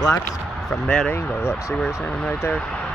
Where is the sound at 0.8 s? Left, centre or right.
Centre.